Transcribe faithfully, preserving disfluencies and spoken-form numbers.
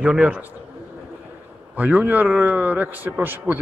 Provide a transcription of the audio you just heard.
Junior? Pa junior, rekao si prošli put,